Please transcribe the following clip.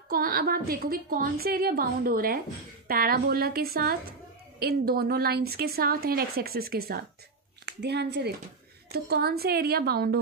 अब आप देखो कि कौन सा एरिया बाउंड हो रहा है पैराबोला के साथ, इन दोनों लाइंस के साथ and x axis के साथ। ध्यान से देखो तो कौन सा एरिया बाउंड।